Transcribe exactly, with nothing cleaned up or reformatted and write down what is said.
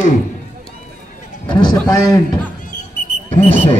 फिर से पॉइंट, फिर से।